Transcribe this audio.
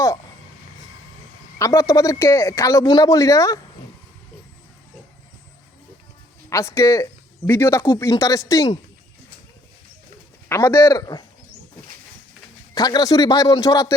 আমরা তোমাদেরকে কালো বুনা বলি না? আজকে ভিডিওটা খুব ইন্টারেস্টিং। আমাদের খাগড়াছড়ি ভাই বোন ছড়াতে।